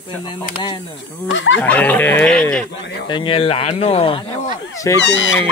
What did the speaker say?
En el ano. Ay, en el ano. Shaking en